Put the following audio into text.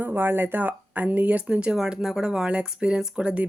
వాళ్ళైతే అన్ని ఇయర్స్ నుంచి వాడుతున్నా కూడా వాళ్ళ ఎక్స్పీరియన్స్ కూడా ది.